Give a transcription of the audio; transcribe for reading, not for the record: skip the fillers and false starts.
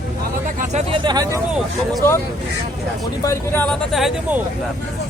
আলাদা খাঁচা দিয়ে দেখাই দেবো কবুতর, উনি বাইর করে আলাদা দেখাই দেবো। এগুলো আপনারা।